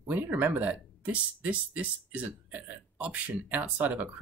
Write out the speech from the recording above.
We need to remember that this is an option outside of a